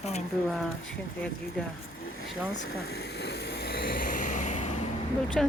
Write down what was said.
Była święta Jadwiga Śląska. Był często.